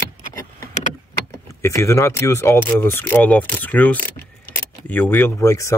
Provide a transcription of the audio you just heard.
If you do not use all of the screws, you will break some.